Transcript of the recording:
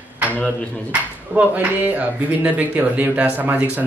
धन्यवाद विष्णुजी। अब अहिले विभिन्न व्यक्तिहरूले एउटा सामाजिक।